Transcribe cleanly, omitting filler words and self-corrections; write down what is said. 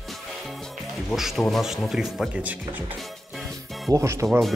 И вот что у нас внутри в пакетике идет. Плохо, что Wildberries.